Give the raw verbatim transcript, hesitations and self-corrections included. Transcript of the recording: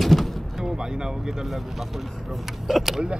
많이 나오게 해달라고 막걸리 그럼 원래.